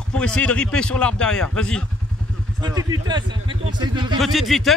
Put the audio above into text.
Pour essayer de ripper sur l'arbre derrière, vas-y. Petite vitesse, mets-toi en petite vitesse.